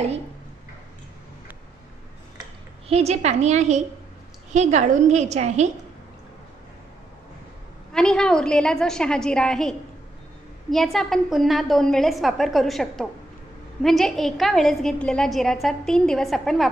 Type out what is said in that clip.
हे जे पाणी आहे हे गाळून घ्यायचे आहे आणि हा उरलेला जो शहाजिरा आहे याचा आपण पुन्हा 2 वेळेस वापर करू शकतो. म्हणजे एका वेळेस घेतलेला जिराचा 3 दिवस आपण वापर.